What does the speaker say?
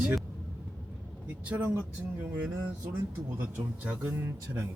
이 차량 같은 경우에는 쏘렌토보다 좀 작은 차량이고.